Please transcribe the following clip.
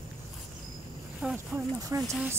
That was probably my friend's house.